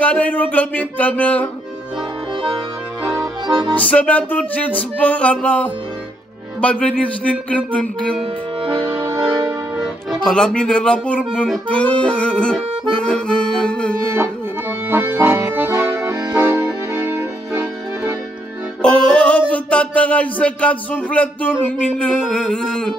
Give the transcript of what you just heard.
Care-i rugămintea mea? Să-mi aduceți bana, mai veniți din când în când pe la mine la mormânt. Of, tată, ai secat sufletul în mine.